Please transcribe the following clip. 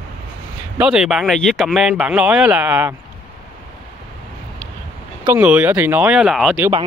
Đó thì bạn này viết comment, bạn nói là có người thì nói là ở tiểu bang.